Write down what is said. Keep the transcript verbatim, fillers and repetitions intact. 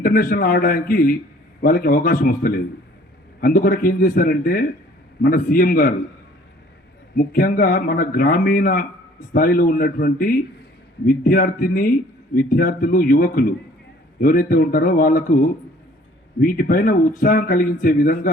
International ఆడడానికి వాళ్ళకి అవకాశం వస్తలేదు. అందుకొరకు ఏం చేశారంటే మన సీఎం గారు ముఖ్యంగా మన గ్రామీణ స్థాయిలో ఉన్నటువంటి విద్యార్థిని విద్యార్థులు, యువకులు ఎవరైతే ఉంటారో వాళ్ళకు వీటిపైన ఉత్సాహం కలిగించే విధంగా.